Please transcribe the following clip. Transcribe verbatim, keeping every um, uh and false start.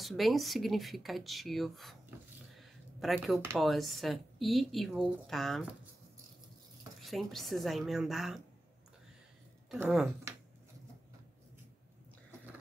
Bem significativo para que eu possa ir e voltar sem precisar emendar. Então, ó.